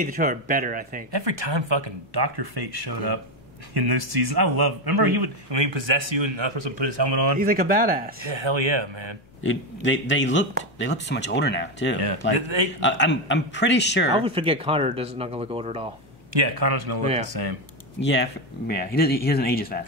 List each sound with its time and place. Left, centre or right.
0.0 s speech: centre
1.1 s speech: right
7.3 s speech: centre
8.3 s speech: right
9.4 s speech: left
12.4 s speech: right
12.8 s speech: left
14.1 s speech: centre
16.3 s speech: right
18.0 s speech: centre